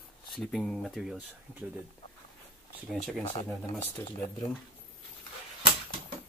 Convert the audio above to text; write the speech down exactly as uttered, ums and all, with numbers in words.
Sleeping materials included. So you can check inside now the master's bedroom.